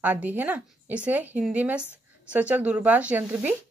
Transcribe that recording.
आदि, है ना। इसे हिंदी में सचल दूरभाष यंत्र भी